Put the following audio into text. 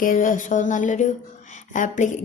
So നല്ലൊരു.